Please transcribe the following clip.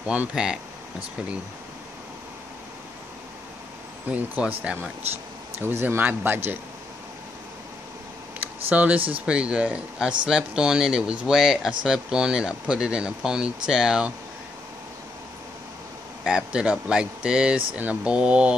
One pack. That's pretty. It didn't cost that much. It was in my budget. So this is pretty good. I slept on it. It was wet. I slept on it. I put it in a ponytail. Wrapped it up like this in a ball.